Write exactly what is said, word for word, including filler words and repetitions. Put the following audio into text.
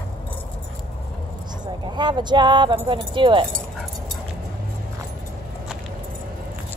She's like, I have a job, I'm gonna do it.